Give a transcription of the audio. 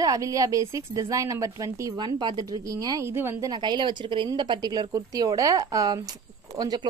Avilya basics design number 21 பார்த்துட்டு இருக்கீங்க. இது வந்து நான் கையில் வச்சிருக்கிற இந்த பர்டிகுலர் குர்த்தியோட கொஞ்சம்.